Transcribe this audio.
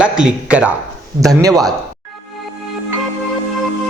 Click करा. धन्यवाद.